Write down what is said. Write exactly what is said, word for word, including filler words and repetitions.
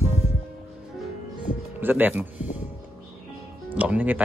Rất đẹp luôn. Đón những cái tay.